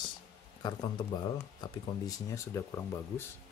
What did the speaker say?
Karton tebal, tapi kondisinya sudah kurang bagus.